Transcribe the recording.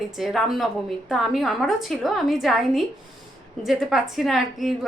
নিচে রামনবমীর। তা আমারও ছিল, আমি যাইনি, যেতে পারছি না আর কি।